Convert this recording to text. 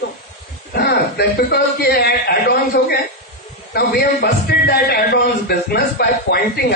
हाँ, because ये add-ons हो गए. Now we have busted that add-ons business by pointing